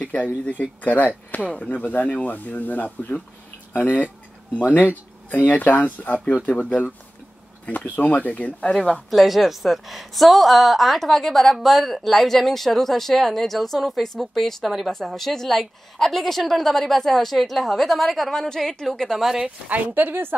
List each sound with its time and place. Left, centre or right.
0.0 s speech: left
7.7 s speech: left
9.1 s speech: centre
19.1 s speech: centre
19.7 s speech: right